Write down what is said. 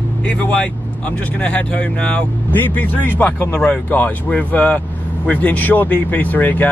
Either way, I'm just going to head home now. The EP3's back on the road, guys. We've insured the EP3 again.